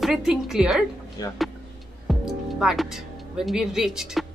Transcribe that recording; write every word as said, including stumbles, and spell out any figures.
Everything cleared. Yeah. But when we reached.